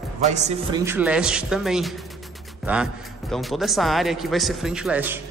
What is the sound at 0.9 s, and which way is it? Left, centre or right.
A man's voice, centre.